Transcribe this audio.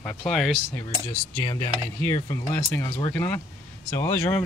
My pliers, they were just jammed down in here from the last thing I was working on. So always remember